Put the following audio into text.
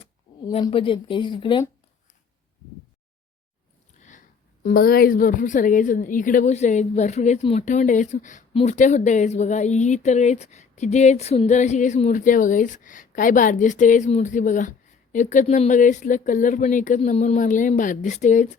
गणपती आहेत गाईस इकडे. बघा गाईस, भरपूर सारे गाईस इकडे बसले गाईस. भरपूर गाईस मोठ्या मोठ्या गाईस मूर्त्या होत्या गाईस. बघा, ही तर गाईस किती गाईस सुंदर अशी गाईस मूर्ती आहे. बघा गाईस, काय भारी दिसते गाईस मूर्ती. बघा, एकच नंबर गाईस. कलर पण एकच नंबर मारलाय, भारी दिसते गाईस.